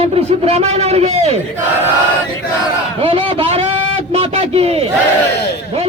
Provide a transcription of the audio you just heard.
ಸಿದ್ದರಾಮಯ್ಯನವರಿಗೆ. ಬೋಲೋ ಭಾರತ್ ಮಾತಾ ಕಿ.